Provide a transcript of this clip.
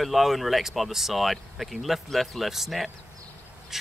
Low and relaxed by the side, picking lift, lift, lift, snap.